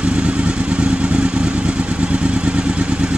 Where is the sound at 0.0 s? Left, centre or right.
Right.